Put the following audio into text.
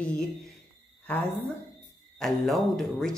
He has allowed Rich.